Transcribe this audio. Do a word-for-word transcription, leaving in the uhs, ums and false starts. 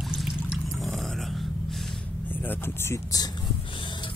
Voilà. Et là tout de suite,